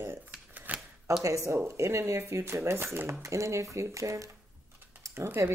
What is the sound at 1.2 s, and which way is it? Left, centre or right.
A woman's voice, right.